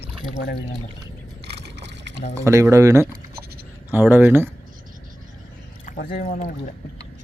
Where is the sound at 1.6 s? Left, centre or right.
Right.